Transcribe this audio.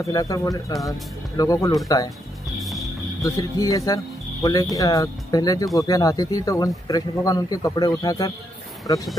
फैलाकर वो लोगों को लूटता है। दूसरी थी ये सर, बोले कि पहले जो गोपियाँ नहाती थी तो उन कृष्ण भगवान उनके कपड़े उठाकर वृक्ष।